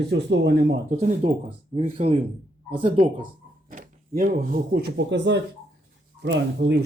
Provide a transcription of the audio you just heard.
Цього слова нема, то це не доказ. Ви відхилили. А це доказ. Я вам хочу показати, правильно, коли.